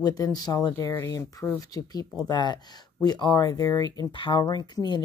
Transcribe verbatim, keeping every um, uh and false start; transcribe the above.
Within solidarity and prove to people that we are a very empowering community.